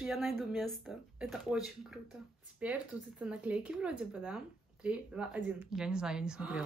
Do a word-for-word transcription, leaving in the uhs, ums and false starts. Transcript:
Я найду место. Это очень круто. Теперь тут это наклейки вроде бы, да? Три, два, один. Я не знаю, я не смотрела.